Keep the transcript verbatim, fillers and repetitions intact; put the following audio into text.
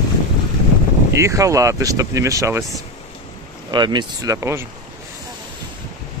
И халаты, чтоб не мешалось. Давай вместе сюда положим.